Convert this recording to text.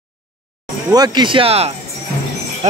व किशा.